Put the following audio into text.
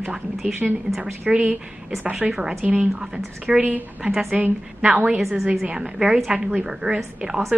Documentation in cybersecurity, especially for red teaming, offensive security, pentesting. Not only is this exam very technically rigorous, it also